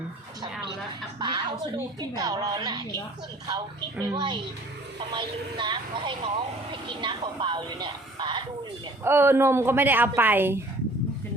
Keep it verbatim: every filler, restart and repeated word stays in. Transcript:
ไม่เอาละ ป๋าเขาก็ดูคลิปเก่าเราน่ะคลิปขึ้นเขาคลิปไปไหวทำไมลืมน้ำมาให้น้องให้กินน้ำเปล่าๆอยู่เนี่ยป๋าดูอยู่เนี่ย เออนมก็ไม่ได้เอาไป